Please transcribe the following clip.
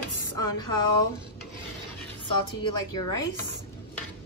On how salty you like your rice.